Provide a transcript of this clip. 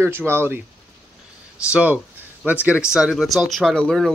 Spirituality. So, let's get excited. Let's all try to learn a